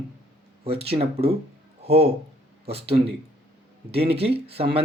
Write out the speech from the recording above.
వచ్చినప్పుడు హో వస్తుంది. దీనికి సంబంధించి.